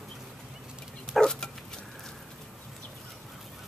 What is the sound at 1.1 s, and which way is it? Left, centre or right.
Dog, centre.